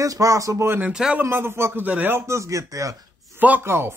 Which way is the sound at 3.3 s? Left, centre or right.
Right.